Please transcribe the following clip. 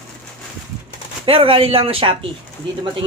Pero galing lang ng Shopee. Hindi dumating.